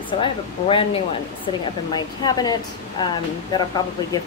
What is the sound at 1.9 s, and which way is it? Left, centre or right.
A woman's voice, centre.